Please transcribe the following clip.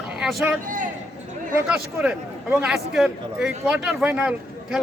আশা প্রকাশ করে এবং আজকের এই কোয়ার্টার ফাইনাল খেলা।